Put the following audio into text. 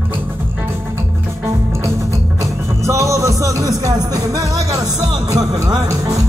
So all of a sudden this guy's thinking, man, I got a song cooking, right?